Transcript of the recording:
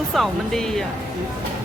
เสามันดีอ่ะ